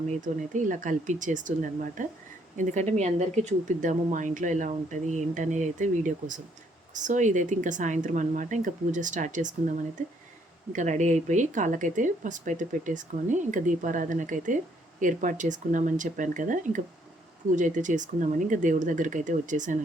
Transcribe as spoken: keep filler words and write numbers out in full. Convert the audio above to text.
మీతోనైతే ఇలా కల్పించేస్తుంది అనమాట. ఎందుకంటే మీ అందరికీ చూపిద్దాము మా ఇంట్లో ఎలా ఉంటుంది ఏంటనేది అయితే వీడియో కోసం. సో ఇదైతే ఇంకా సాయంత్రం అనమాట. ఇంకా పూజ స్టార్ట్ చేసుకుందామని అయితే ఇంకా రెడీ అయిపోయి కాళ్ళకైతే పసుపు అయితే పెట్టేసుకొని ఇంకా దీపారాధనకైతే ఏర్పాటు చేసుకుందామని చెప్పాను కదా. ఇంకా పూజ అయితే చేసుకుందామని ఇంకా దేవుడి దగ్గరికి అయితే వచ్చేసాను.